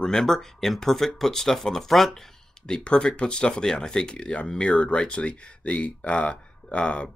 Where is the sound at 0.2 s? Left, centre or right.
Centre.